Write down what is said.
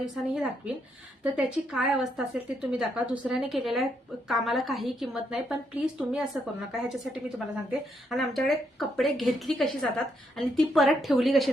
दिवसांनीही दाखवीन, तर त्याची काय अवस्था असेल ते तुम्ही दाखवा. दुसऱ्याने केलेल्या कामाला काही किंमत नाही, पण प्लीज तुम्ही असं करू नका, ह्याच्यासाठी मी तुम्हाला सांगते. आणि आमच्याकडे कपडे घेतली कशी जातात आणि ती परत ठेवली कशी.